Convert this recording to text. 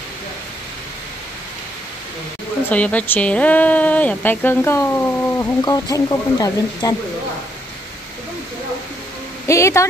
Rồi giờ bà chị đó, giờ bà cơn có không có thanh có bên trời bên chân. Ý tao.